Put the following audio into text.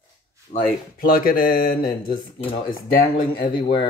Like plug it in and just, you know, it's dangling everywhere.